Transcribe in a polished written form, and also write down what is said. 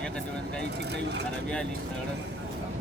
एखाद्या वेळेस गाईची काही खराबी आली सगळं.